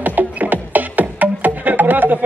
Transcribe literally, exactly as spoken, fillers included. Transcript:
Просто.